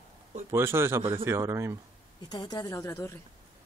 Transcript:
Pues eso desapareció ahora mismo. Está detrás de la otra torre.